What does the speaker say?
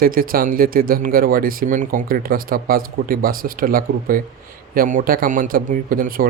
ते चांदले ते Dhangarwadi cement concrete रस्ता 5 कोटी 62 लाख रुपये या मोठ्या कामांचा भूमिपूजन सोहळा.